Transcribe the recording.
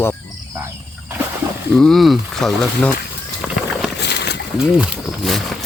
ตาย เข้าอีกแล้วพี่น้อง อู้ ตกเลย